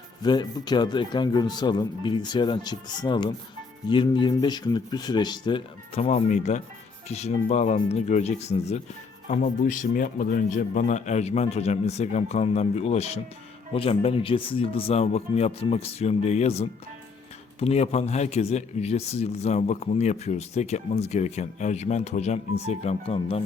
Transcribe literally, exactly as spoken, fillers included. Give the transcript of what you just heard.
Ve bu kağıdı ekran görüntüsü alın, bilgisayardan çıktısını alın. yirmi yirmi beş günlük bir süreçte tamamıyla kişinin bağlandığını göreceksinizdir. Ama bu işlemi yapmadan önce bana Ercüment Hocam Instagram kanalından bir ulaşın. Hocam ben ücretsiz yıldızname bakımı yaptırmak istiyorum diye yazın. Bunu yapan herkese ücretsiz yıldızname bakımını yapıyoruz. Tek yapmanız gereken Ercüment Hocam Instagram kanalından.